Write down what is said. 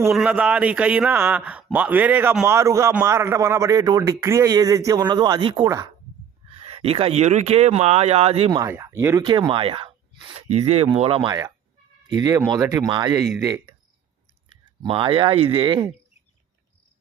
ఉన్నదానికైనా వేరేగా మారుగా మారటం అనబడేటువంటి క్రియ ఏదైతే ఉన్నదో అది కూడా. ఇక ఎరుకే మాయాది మాయ, ఎరుకే మాయ, ఇదే మూలమాయ, ఇదే మొదటి మాయ, ఇదే మాయా, ఇదే.